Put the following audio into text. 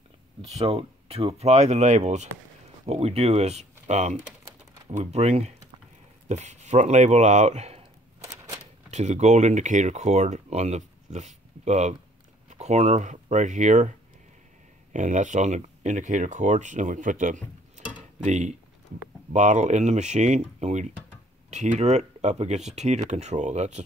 So to apply the labels, what we do is we bring the front label out to the gold indicator cord on the corner right here, and that's on the indicator cords. And we put the bottle in the machine and we teeter it up against the teeter control. That's a